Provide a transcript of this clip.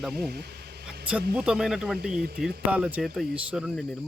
అత్యద్భుతమైనటువంటి ఈ తీర్థాల చేత ఈశ్వరుణ్ణి.